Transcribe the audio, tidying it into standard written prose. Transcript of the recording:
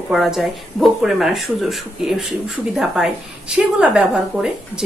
করা যায়, ভোগ করে মানুষ সুযোগ সুবিধা পায়, সেগুলা ব্যবহার করে।